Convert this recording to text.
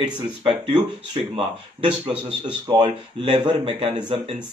its respective stigma. This process is called lever mechanism in